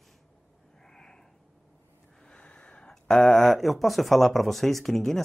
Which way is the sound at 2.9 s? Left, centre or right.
Centre.